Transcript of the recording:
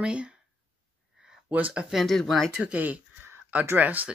Was offended when I took a dress that